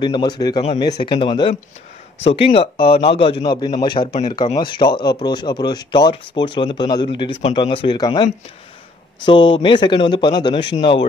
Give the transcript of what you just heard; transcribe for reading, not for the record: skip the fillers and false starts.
அப்படின்ற மாதிரி சொல்லியிருக்காங்க. மே 2 வந்து. ஸோ கிங் நாகார்ஜுனா அப்படின்ற மாதிரி ஷேர் பண்ணியிருக்காங்க. அப்புறம் ஸ்டார் ஸ்போர்ட்ஸில் வந்து பார்த்தீங்கன்னா அது ரிலீஸ் பண்ணுறாங்க சொல்லியிருக்காங்க. ஸோ மே 2 வந்து பார்த்தீங்கன்னா தனுஷ்னாவோட.